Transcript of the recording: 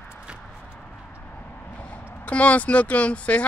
Come on, Snookums, say hi.